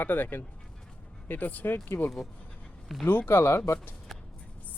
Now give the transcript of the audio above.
দেখেন, এটা হচ্ছে কি বলবো, blue colour, but.